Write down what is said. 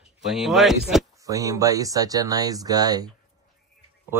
Faheem bhai is such a nice guy.